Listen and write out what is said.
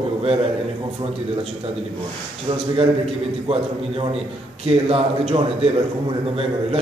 Vera nei confronti della città di Livorno. Ci devono spiegare perché i 24 milioni che la regione deve al comune non vengono rilasciati.